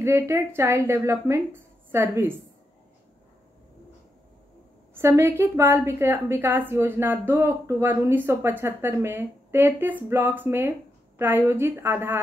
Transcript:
Integrated child development service. समेकित बाल विकास योजना 2 अक्टूबर 1975 में 33 ब्लॉक्स में प्रायोजित आधार।